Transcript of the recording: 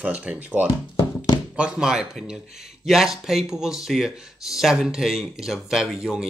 First team squad. That's my opinion. Yes, people will say 17 is a very young